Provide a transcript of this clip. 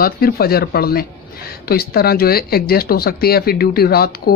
बाद फिर फजर पढ़ लें। तो इस तरह जो है एडजस्ट हो सकती है, या फिर ड्यूटी रात को।